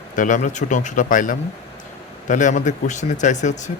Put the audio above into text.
তাহলে আমরা ছোট অংশটা পাইলাম। তাহলে আমাদের কোশ্চেনে চাইছে হচ্ছে